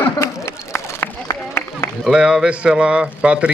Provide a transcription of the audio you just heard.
Lea Veselá, Patrik.